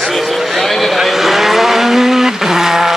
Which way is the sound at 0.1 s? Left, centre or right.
Centre.